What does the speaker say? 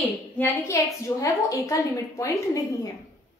यानी कि x जो है वो a का लिमिट पॉइंट नहीं है।